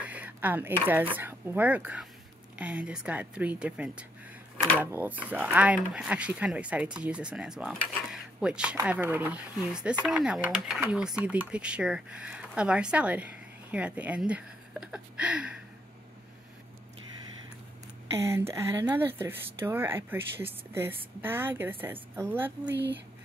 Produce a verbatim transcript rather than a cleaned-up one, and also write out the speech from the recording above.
Um, it does work, and it's got three different levels. So I'm actually kind of excited to use this one as well, which I've already used this one. I will, you will see the picture of our salad here at the end. And at another thrift store, I purchased this bag that says Lovely.